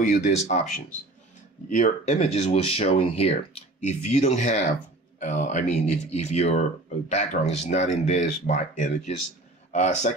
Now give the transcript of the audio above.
You these options. Your images will show in here. If you don't have, I mean, if your background is not in this My Images section.